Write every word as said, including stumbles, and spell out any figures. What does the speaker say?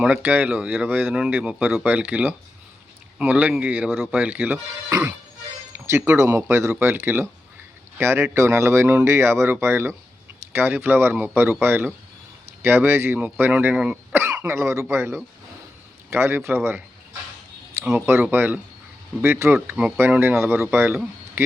మునక్కాయలు ఇరవై ఐదు నుండి ముప్పై రూపాయలు కిలో. ముల్లంగి ఇరవై రూపాయలు కిలో. చిక్కుడు ముప్పై ఐదు రూపాయలు కిలో. క్యారెట్ నలభై నుండి యాభై రూపాయలు. కాలీఫ్లవర్ ముప్పై రూపాయలు. క్యాబేజీ ముప్పై నుండి నలభై రూపాయలు. కాలీఫ్లవర్ ముప్పై రూపాయలు. బీట్రూట్ ముప్పై నుండి నలభై రూపాయలు.